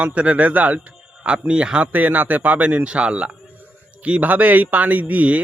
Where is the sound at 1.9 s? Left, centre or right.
Right.